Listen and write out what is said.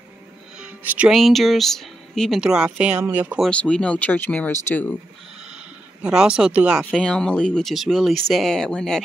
Strangers, even through our family. Of course, we know church members too, but also through our family, which is really sad when that